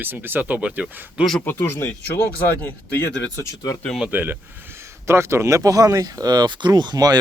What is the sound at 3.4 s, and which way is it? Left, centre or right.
Speech, left.